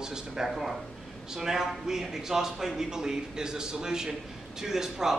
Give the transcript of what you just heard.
System back on. So now, Exhaustplay, we believe, is the solution to this problem.